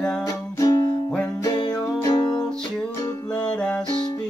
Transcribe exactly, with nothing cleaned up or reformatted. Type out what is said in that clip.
Down when they all should let us be.